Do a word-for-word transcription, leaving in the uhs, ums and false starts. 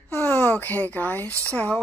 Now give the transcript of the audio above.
Okay, guys, so.